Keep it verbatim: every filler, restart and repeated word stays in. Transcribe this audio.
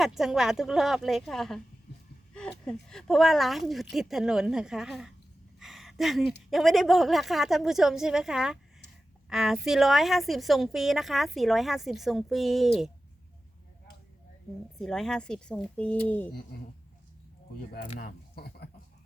ขัดจังหวะทุกรอบเลยค่ะ เพราะว่าร้านอยู่ติดถนนนะคะ ตอนนี้ยังไม่ได้บอกราคาท่านผู้ชมใช่ไหมคะ อ่า สี่ร้อยห้าสิบ ส่งฟรีนะคะ สี่ร้อยห้าสิบ ส่งฟรี สี่ร้อยห้าสิบ ส่งฟรี อืมอืม กูจะไปอาบน้ำ